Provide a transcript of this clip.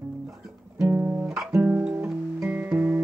(no speech)